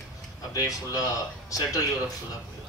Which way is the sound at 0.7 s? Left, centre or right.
Left.